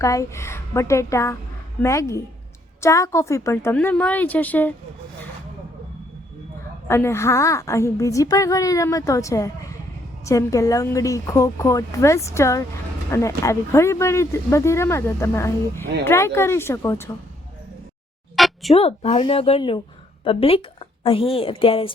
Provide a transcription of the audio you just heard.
મકાઈ, બટેટા, મેગી, ચા, કોફી પણ તમને મળી જશે. અને હા, અહીં બીજી પણ ઘણી રમતો છે, જેમ કે લંગડી, ખોખો, ટ્વિસ્ટર અને આવી ઘણી બધી બધી રમતો તમે અહીં ટ્રાય કરી શકો છો. જો ભાવનગરનું પબ્લિક અહીં અત્યારે.